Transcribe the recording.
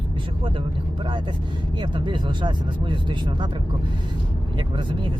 Пішоходи, ви в них упираєтесь, і автомобіль залишається на смузі зустрічного напрямку. Як ви розумієте,